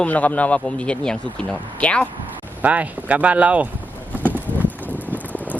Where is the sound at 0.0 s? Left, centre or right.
Left.